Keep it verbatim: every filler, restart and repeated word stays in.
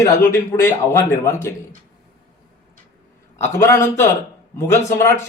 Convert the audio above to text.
राजवटींपुढे आव्हान निर्माण केले. अकबरानंतर मुघल सम्राट.